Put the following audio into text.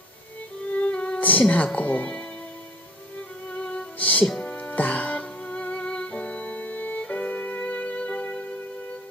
친하고 싶다.